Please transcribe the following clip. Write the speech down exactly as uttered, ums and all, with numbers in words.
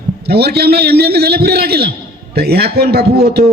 তা ওর কি আমরা এমনি এমনি জেলে পুরে রাখিলাম? তা এখন বাপু ও তো।